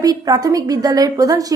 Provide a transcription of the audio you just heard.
প্রাথমিক বিদ্যালয়ের প্রধান।